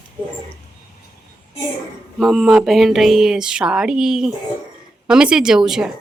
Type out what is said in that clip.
મમ્મા પહેન રહી હે sari. Mummy, C જવું છે?